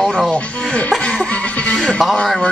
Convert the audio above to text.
No. Alright, we're